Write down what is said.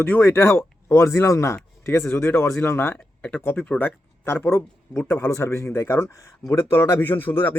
যদিও এটা অরিজিনাল না, ঠিক আছে, যদিও এটা অরিজিনাল না, একটা কপি প্রোডাক্ট, তারপরও বুটটা ভালো সার্ভিসিং দেয়, কারণ বুটের তলাটা ভীষণ সুন্দর। আপনি